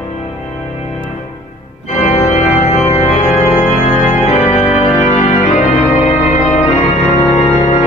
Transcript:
(no speech)